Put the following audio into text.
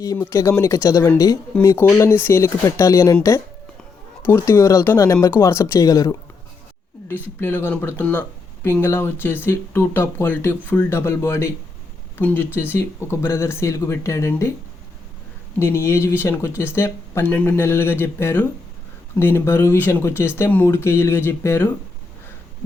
ఈ ముఖ్య గమనిక చదవండి. మీ కోళ్ళని సేలుకి పెట్టాలి అని అంటే పూర్తి వివరాలతో నా నెంబర్కి వాట్సాప్ చేయగలరు. డిస్ప్లేలో కనపడుతున్న పింగళ వచ్చేసి 2 top quality full double body పుంజు వచ్చేసి ఒక బ్రదర్ సేల్కు పెట్టాడండి. దీని ఏజ్ విషయానికి వచ్చేస్తే 12 నెలలుగా చెప్పారు. దీని బరువు విషయానికి వచ్చేస్తే 3 కేజీలుగా చెప్పారు.